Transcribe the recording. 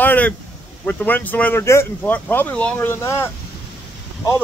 Friday, with the winds the way they're getting, probably longer than that. All the